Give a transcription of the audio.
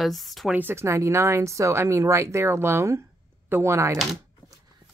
$26.99. So, I mean, right there alone, the one item.